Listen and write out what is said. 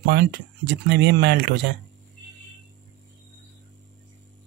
Point जितने भी हैं मेल्ट हो जाएं।